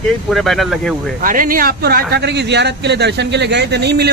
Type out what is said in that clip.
के पूरे बैनर लगे हुए हैं। अरे नहीं, आप तो राज ठाकरे की जियारत के लिए, दर्शन के लिए गए थे, नहीं मिले।